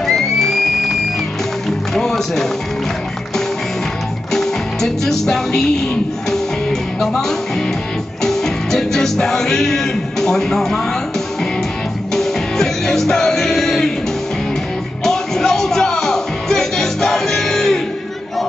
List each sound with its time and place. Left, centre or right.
0.0 s music: centre
2.0 s speech: centre
4.3 s music: centre
12.1 s music: centre
15.0 s music: centre